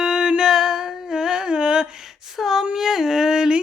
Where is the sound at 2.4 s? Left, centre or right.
Centre; by 3.6 s right.